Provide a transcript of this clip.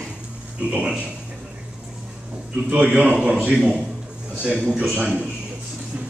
Tuto Machado. Tuto y yo nos conocimos hace muchos años.